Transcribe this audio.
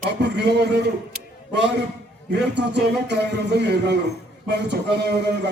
అప్పుడు నిలబడ్డాడు. వారి నేతృత్వంలో కాంగ్రెస్ చేరినారు. మరి చొక్కారావు.